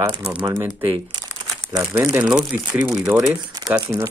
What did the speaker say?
Normalmente las venden los distribuidores, casi no.